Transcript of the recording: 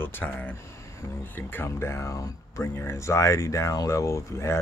Time. And you can come down, bring your anxiety down level if you have.